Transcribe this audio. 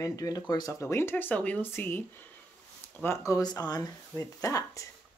During the course of the winter, so we'll see what goes on with that.